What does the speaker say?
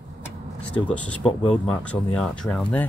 Still got some spot weld marks on the arch round there.